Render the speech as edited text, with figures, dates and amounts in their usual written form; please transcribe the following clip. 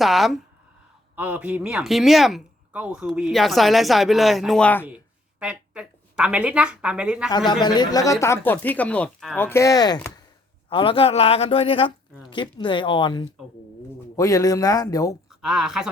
3 เออพรีเมียม พรีเมียม ก็คือ V อยากใส่อะไรใส่ไปเลยนัว แต่ตาม banlist นะ ตาม banlist นะ ตาม banlist แล้วก็ตามกฎที่กำหนด โอเค เอาแล้วก็ลากันด้วยนี่ครับ คลิปเหนื่อยอ่อน โอ้โห โอ้ยอย่าลืมนะ เดี๋ยว ใครสน